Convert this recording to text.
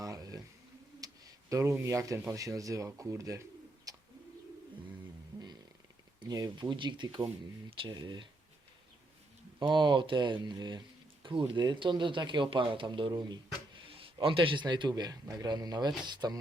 Do Rumi, jak ten pan się nazywał, kurde. Nie Wódzik, tylko czy... O, ten, kurde, to do takiego pana tam do Rumi. On też jest na YouTubie nagrany nawet, tam.